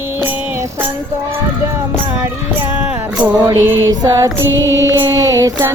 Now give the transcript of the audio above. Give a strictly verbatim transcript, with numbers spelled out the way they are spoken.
એ સંતો જમાડિયા. ભોળી સતીએ.